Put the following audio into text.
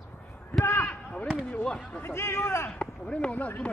А времени, о, красавчик. А время у нас, думаю,